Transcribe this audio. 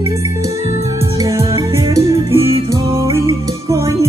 Trả hết thì thôi, coi.